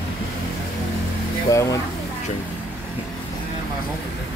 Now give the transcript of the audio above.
But I want drink.